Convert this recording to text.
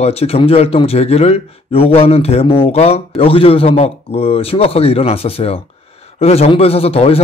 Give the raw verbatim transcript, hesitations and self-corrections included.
같이 경제활동 재개를 요구하는 데모가 여기저기서 막 그 심각하게 일어났었어요. 그래서 정부에서 더 이상